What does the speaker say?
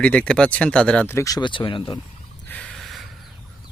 দেখতে পাচ্ছেন তাদের আন্তরিক শুভেচ্ছা অভিনন্দন।